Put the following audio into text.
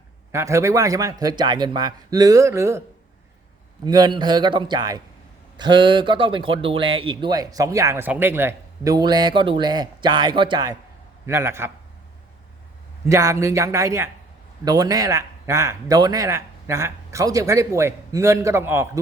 นะเธอไม่ว่างใช่ไหมเธอจ่ายเงินมา หรือ เงินเธอก็ต้องจ่าย เธอก็ต้องเป็นคนดูแลอีกด้วยสองอย่างเลยสองเด้งเลย ดูแลก็ดูแล จ่ายก็จ่าย นั่นแหละครับ อย่างหนึ่งอย่างใดเนี่ย โดนแน่ละนะโดนแน่ละนะฮะเขาเจ็บไข้ได้ป่วย เงินก็ต้องออก